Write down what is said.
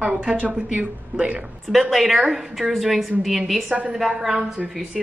I will catch up with you later. It's a bit later. Drew's doing some D&D stuff in the background, so if you see